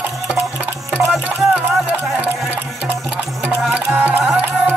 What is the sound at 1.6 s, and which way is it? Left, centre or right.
Music, right.